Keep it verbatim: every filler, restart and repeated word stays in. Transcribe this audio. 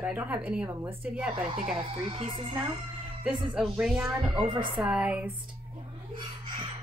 I don't have any of them listed yet, but I think I have three pieces now. This is a rayon oversized.